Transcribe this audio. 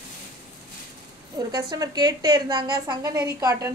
ஒரு கஸ்டமர் கேட்டே இருந்தாங்க சங்கநேரி காட்டன்.